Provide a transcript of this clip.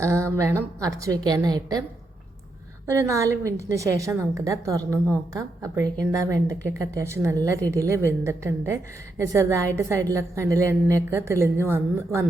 വേണം അടച്ചു വെക്കാനായിട്ട്. ഒരു 4 മിനിറ്റിന് ശേഷം നമുക്കിത് തുറന്ന് നോക്കാം. അപ്പോഴേക്കും എന്താ വെണ്ടയ്ക്കൊക്കെ അത്യാവശ്യം നല്ല രീതിയിൽ വെന്തിട്ടുണ്ട്. ചെറുതായിട്ട് സൈഡിലൊക്കെ കണ്ടില്ലേ എണ്ണയൊക്കെ തെളിഞ്ഞ്.